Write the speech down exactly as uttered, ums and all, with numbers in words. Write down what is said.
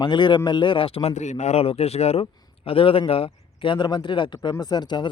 Mangalagiri MLA, రాష్ట్ర మంత్రి నారా లోకేష్ గారు, అదేవిధంగా కేంద్ర మంత్రి డాక్టర్ పెమ్మసాని చంద్ర.